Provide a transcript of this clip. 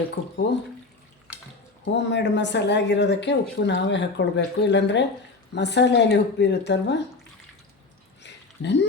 ಉಪ್ಪು home made ಮಸಾಲೆ ಆಗಿರೋದಕ್ಕೆ ಉಪ್ಪು ನಾವೇ ಹಾಕ್ಕೊಳ್ಬೇಕು, ಇಲ್ಲಾಂದರೆ ಮಸಾಲೆಯಲ್ಲಿ ಉಪ್ಪಿರುತ್ತಲ್ವ. ನನ್ನ.